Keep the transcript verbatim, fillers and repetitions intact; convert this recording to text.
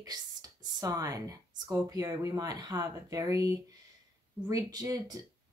Fixed sign, Scorpio, we might have a very rigid